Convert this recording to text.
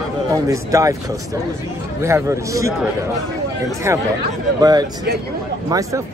On this dive coaster. We have rode a SheiKra though in Tampa, but myself